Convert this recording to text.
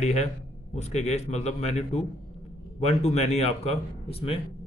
है उसके अगेंस्ट, मतलब many to one to many आपका इसमें।